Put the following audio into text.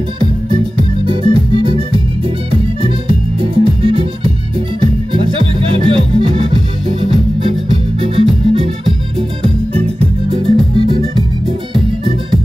Facciamo il cambio.